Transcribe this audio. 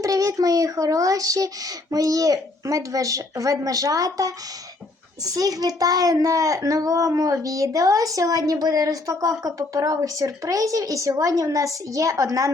Привіт, мої хороші, мої ведмежата. Всіх вітаю на новому відео. Сьогодні буде розпаковка паперових сюрпризів, і сьогодні в нас є одна.